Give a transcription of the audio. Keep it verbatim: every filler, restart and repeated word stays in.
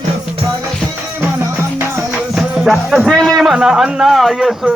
త్యాగశీలి మన అన్న యేసు.